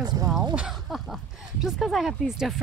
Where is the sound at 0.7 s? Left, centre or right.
Centre.